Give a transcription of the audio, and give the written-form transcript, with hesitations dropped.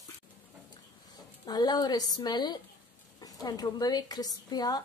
நல்ல ஒரு smell and ரொம்பவே கிறிஸ்பியாக.